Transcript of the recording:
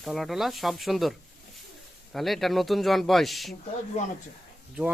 তলা টলা সব সুন্দর। তাহলে এটা নতুন জোয়ান বয়স। জোয়ান হচ্ছে। জোয়ান।